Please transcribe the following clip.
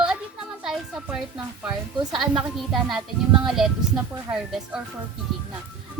So, andito naman tayo sa part ng farm kung saan makikita natin yung mga lettuce na for harvest or for picking na.